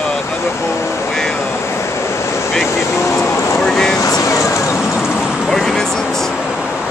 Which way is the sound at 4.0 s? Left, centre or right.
Left.